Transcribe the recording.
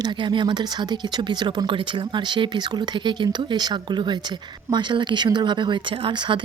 আগে আমি আমাদের ছাদে কিছু বীজ রোপণ করেছিলাম, আর সেই বীজগুলো থেকেই কিন্তু এই শাকগুলো হয়েছে। মাশাআল্লাহ কি সুন্দরভাবে হয়েছে। আর ছাদে।